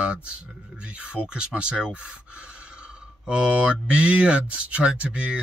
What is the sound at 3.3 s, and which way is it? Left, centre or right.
Speech, right.